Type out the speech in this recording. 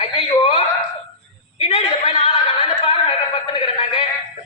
ஐயோ, பின்னாடி இந்த பையன் ஆளாக அந்த பாருங்க பத்துனுக்கிறேன் நாங்க.